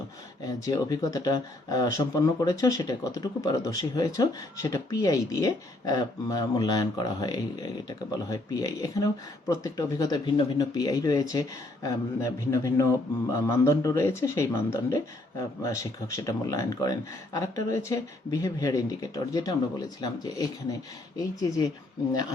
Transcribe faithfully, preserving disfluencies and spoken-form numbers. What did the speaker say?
যে অভিজ্ঞতাটা সম্পন্ন করেছো সেটা কতটুকু পারদর্শী হয়েছ সেটা পিআই দিয়ে মূল্যায়ন করা হয়। এই এটাকে বলা হয় পিআই। এখানেও প্রত্যেকটা অভিজ্ঞতা ভিন্ন ভিন্ন পিআই রয়েছে, ভিন্ন ভিন্ন মানদণ্ড রয়েছে, সেই মানদণ্ডে শিক্ষক সেটা মূল্যায়ন করেন। আরেকটা রয়েছে বিহেভিয়ার ইন্ডিকেটর, যেটা আমরা বলেছিলাম যে এখানে এই যে যে।